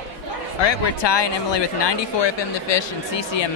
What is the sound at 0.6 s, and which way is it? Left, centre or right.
Speech, left.